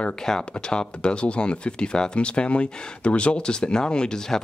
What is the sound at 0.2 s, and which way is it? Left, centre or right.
Speech, centre.